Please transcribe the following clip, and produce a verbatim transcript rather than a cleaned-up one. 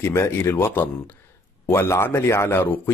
الانتماء للوطن والعمل على رقي.